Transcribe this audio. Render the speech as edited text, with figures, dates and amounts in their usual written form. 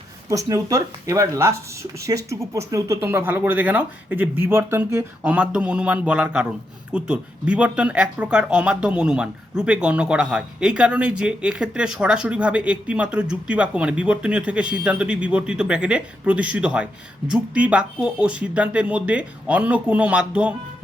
প্রশ্নের উত্তর। এবার লাস্ট শেষটুকু প্রশ্নের উত্তর তোমরা ভালো করে দেখে নাও। এই যে বিবর্তনকে অমাধ্যম অনুমান বলার কারণ। উত্তর, বিবর্তন এক প্রকার অমাধ্যম অনুমান রূপে গণ্য করা হয় এই কারণেই যে এক্ষেত্রে সরাসরিভাবে একটি মাত্র যুক্তিবাক্য মানে বিবর্তনীয় থেকে সিদ্ধান্তটি বিবর্তিত ব্র্যাকেটে প্রতিষ্ঠিত হয়। যুক্তি বাক্য ও সিদ্ধান্তের মধ্যে অন্য কোনো মাধ্যম।